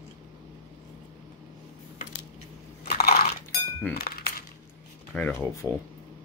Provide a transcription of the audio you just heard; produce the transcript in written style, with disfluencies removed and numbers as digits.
Kind of hopeful.